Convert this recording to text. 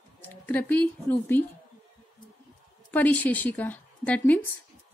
कृपी रूपी परिशेषिका, that means.